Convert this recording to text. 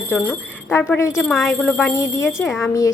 জন্য। তারপরে ওই যে মা এগুলো বানিয়ে দিয়েছে, আমি।